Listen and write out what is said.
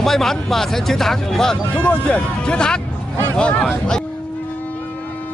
May mắn và sẽ chiến thắng. Vâng, chúc đội tuyển chiến thắng. Vâng.